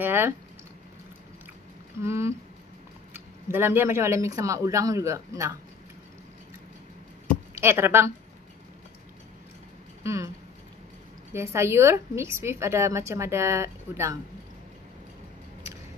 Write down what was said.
Ya. Dalam dia macam ada mix sama udang juga. Nah. Eh, terbang. Dia sayur mix with ada macam ada udang.